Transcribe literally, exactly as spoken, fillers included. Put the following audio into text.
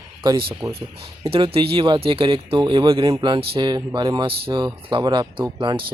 કરી શકો છો. મિત્રો, ત્રીજી વાત એ કરીએ તો એવરગ્રીન પ્લાન્ટ છે, બારે માસ ફ્લાવર આપતો પ્લાન્ટ છે.